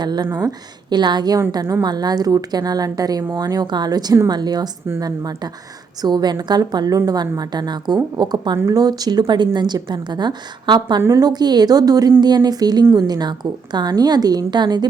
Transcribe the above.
వెళ్ళను, ఇలాగే ఉంటాను. మళ్ళీ అది రూట్ కెనాల్ అంటారేమో అని ఒక ఆలోచన మళ్ళీ వస్తుందన్నమాట. సో వెనకాల పళ్ళు ఉండవు అనమాట నాకు. ఒక పన్నులో చిల్లు పడిందని చెప్పాను కదా, ఆ పన్నులోకి ఏదో దూరింది అనే ఫీలింగ్ ఉంది నాకు. కానీ అది ఏంటా అనేది.